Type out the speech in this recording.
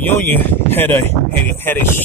Union had a